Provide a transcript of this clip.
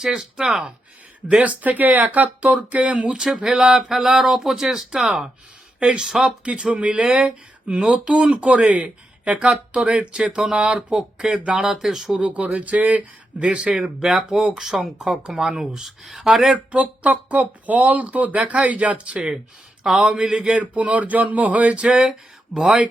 চেষ্টা, দেশ থেকে একাত্তরকে মুছে ফেলার অপচেষ্টা, এই সব কিছু মিলে নতুন করে একাত্তরের চেতনার পক্ষে দাঁড়াতে শুরু করেছে দেশের ব্যাপক সংখ্যক মানুষ। আর এর প্রত্যক্ষ ফল তো দেখাই যাচ্ছে। আওয়ামী লীগের পুনর্জন্ম হয়েছে, ভয়।